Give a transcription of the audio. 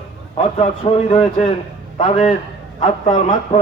অর্থাৎ শহীদ হয়েছেন, তাদের আত্মার মাগফিরাত।